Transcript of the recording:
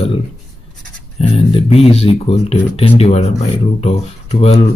And b is equal to 10 divided by root of 12.